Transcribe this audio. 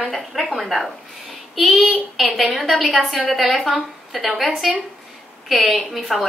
Recomendado. Y en términos de aplicación de teléfono, te tengo que decir que mi favorito.